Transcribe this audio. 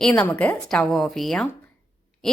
ഇനി നമുക്ക് stove off ചെയ്യാം.